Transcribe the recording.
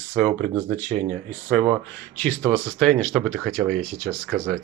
Своего предназначения, из своего чистого состояния, что бы ты хотела ей сейчас сказать?